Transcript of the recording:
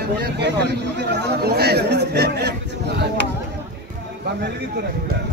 বাঙালি দিত না।